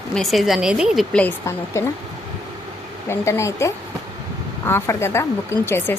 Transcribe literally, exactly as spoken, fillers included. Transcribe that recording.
Message అనేది reply ఇస్తాను, ఓకేనా? వెంటనే అయితే ఆఫర్ కదా, బుకింగ్ చేసే.